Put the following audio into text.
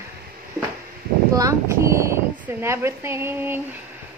Plankings and everything.